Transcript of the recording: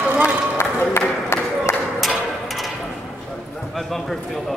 My bumper peeled off.